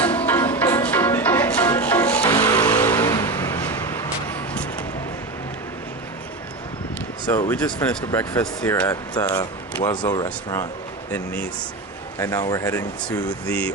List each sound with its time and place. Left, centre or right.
0.0 s music: centre
2.6 s vehicle: centre
2.9 s vehicle: centre
7.2 s speech: centre
12.2 s speech: centre